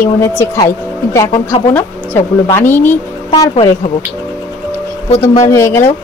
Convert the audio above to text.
মনে হচ্ছে খাই, কিন্তু এখন খাবো না, সবগুলো বানিয়ে নিই তারপরে খাবো। প্রথমবার হয়ে গেল।